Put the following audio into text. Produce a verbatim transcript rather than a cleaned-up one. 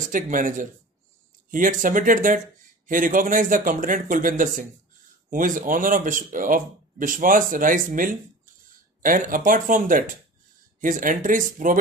District Manager. He had submitted that he recognized the complainant Kulwinder Singh, who is owner of, Vish- of Vishwas Rice Mill, and apart from that, his entries.